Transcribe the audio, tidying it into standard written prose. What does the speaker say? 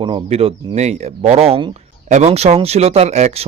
কোনো বিরোধ নেই, বরং এবং সহনশীলতার এক।